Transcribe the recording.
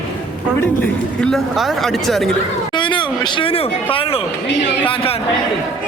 ഇവിടെ ഇല്ലേ? ഇല്ല. ആ അടിച്ചാരെങ്കിലും. വിഷ്ണുവിനു, വിഷ്ണുവിനു ഫാനോ? Fan fan.